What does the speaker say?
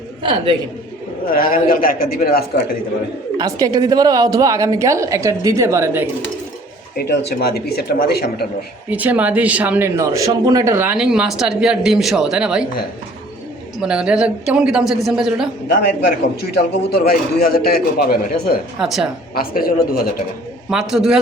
হ্যাঁ, দেখেন। আগামীকালকে একটা দিবে না, আজকেও একটা দিতে পারে। আজকে একটা দিতে পারো অথবা আগামীকাল একটা দিতে পারে, দেখেন। এটা হচ্ছে মাদি, পিসেরটা মাদি, সামনেটা নর। পিছে মাদি, সামনে নর, সম্পূর্ণ একটা রানিং মাস্টার বিয়ার ডিম সহ, তাই না ভাই? হ্যাঁ। মানে এটা কেমন কি দাম চাইতেছেন ভাই জোড়াটা? দাম একবারে কম, চুইটাল কবুতর ভাই 2000 টাকা কেউ পাবে না, ঠিক আছে? আচ্ছা। আজকের জন্য 2000 টাকা। মাত্র দুই।